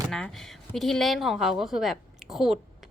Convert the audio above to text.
นะ วิธีเล่นของเขาก็คือแบบขุด